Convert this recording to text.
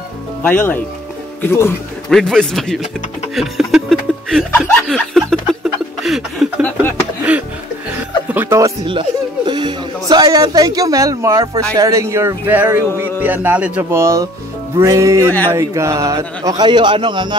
Violet. Red voice violet. Magtawa sila. So ayan, thank you Melmar for sharing your very witty and knowledgeable brain. My God. O kayo, ano nga.